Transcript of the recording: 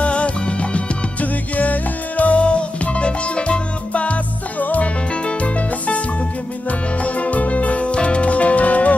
Yo te quiero, ven y olvida el pasado. Necesito que mi lado.